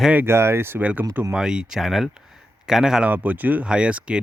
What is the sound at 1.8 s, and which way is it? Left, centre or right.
Speech, centre.